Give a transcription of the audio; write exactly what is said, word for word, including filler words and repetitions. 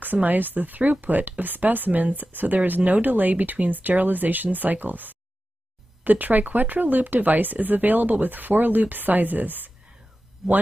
Maximize the throughput of specimens so there is no delay between sterilization cycles. The Triquetra loop device is available with four loop sizes.